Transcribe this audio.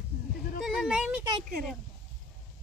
तुला नाही मी काय करत.